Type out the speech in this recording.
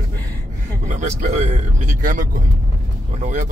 Una mezcla de mexicano con cuando voy a